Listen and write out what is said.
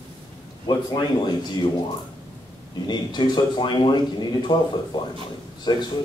What flame length do you want? You need a 2-foot flame length, you need a 12-foot flame length, 6 foot,